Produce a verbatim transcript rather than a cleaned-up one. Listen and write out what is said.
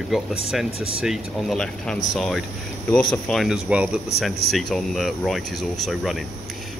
You've got the centre seat on the left hand side. You'll also find as well that the centre seat on the right is also running.